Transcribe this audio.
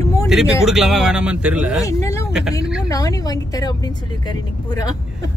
திருப்பி கொடுக்கலாமா வேணாமான்னு தெரியல. என்னெல்லாம் உங்களுக்கு வேணுமோ நானே வாங்கி தரேன் அப்படின்னு சொல்லியிருக்காரு இன்னைக்கு பூரா.